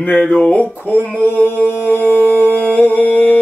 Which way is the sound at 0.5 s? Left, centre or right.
Left.